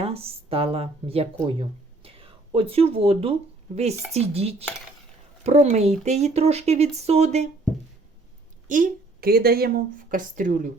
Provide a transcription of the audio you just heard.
Стала м'якою. Оцю воду ви зцідіть, промийте її трошки від соди і кидаємо в кастрюлю.